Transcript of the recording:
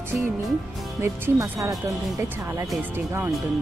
మిర్చిని మిర్చి మసాలాతో తింటే చాలా టేస్టీగా ఉంటుంది.